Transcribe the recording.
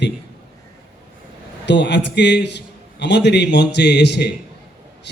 তো আজকে আমাদের এই মঞ্চে এসে।